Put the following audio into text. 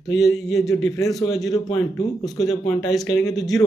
तो ये जो डिफरेंस होगा 0.2, उसको जब क्वांटाइज करेंगे तो 0।